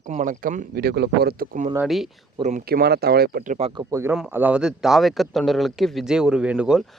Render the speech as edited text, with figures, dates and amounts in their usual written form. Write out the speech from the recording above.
வணக்கம். வீடியோக்குள்ளே போகிறதுக்கு முன்னாடி ஒரு முக்கியமான தகவலை பற்றி பார்க்க போகிறோம். அதாவது தவெக தொண்டர்களுக்கு விஜய் ஒரு வேண்டுகோள்.